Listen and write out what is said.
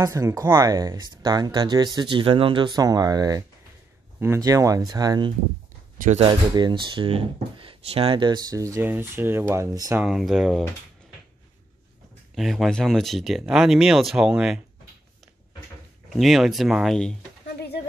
它很快哎，感觉十几分钟就送来了。我们今天晚餐就在这边吃。现在的时间是晚上的，哎，晚上的几点啊？里面有虫哎，里面有一只蚂蚁。